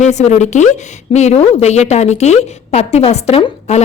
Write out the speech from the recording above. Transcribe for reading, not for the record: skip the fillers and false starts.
విఘ్నేశ్వరుడికి మీరు వెయ్యటానికి పత్తి వస్త్రం,